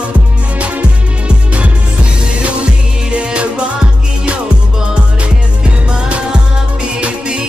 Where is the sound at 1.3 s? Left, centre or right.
Right.